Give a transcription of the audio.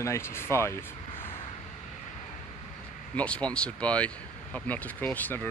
85. Not sponsored by Hubnut, of course, never